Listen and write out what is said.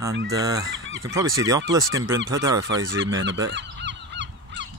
And you can probably see the obelisk in Bryn Pydew if I zoom in a bit.